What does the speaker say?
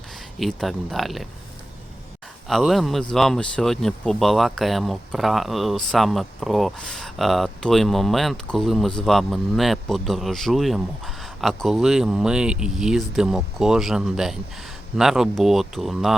і так далі. Але ми з вами сьогодні побалакаємо саме про той момент, коли ми з вами не подорожуємо, а коли ми їздимо кожен день на роботу, на